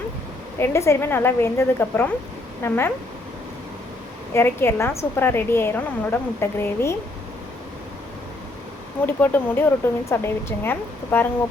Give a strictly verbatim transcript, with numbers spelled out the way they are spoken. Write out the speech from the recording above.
ரெண்டு சைடுமே நல்லா வெந்ததுக்கப்புறம் நம்ம இறக்கிடலாம். சூப்பராக ரெடி ஆயிரும் நம்மளோட முட்டை கிரேவி. மூடி போட்டு மூடி ஒரு டூ மினிட்ஸ் அப்படியே விட்டுருங்க. இப்போ பாருங்கள்.